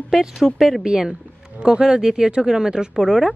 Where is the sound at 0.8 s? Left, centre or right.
Centre.